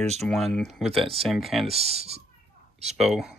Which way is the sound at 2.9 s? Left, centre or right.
Centre.